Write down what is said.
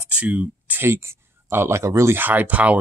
To take like a really high power.